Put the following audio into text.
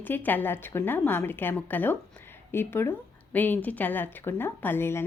చల్లార్చుకున్న మామిడికాయ ముక్కలు, ఇప్పుడు వేయించి చల్లార్చుకున్న పల్లీలని.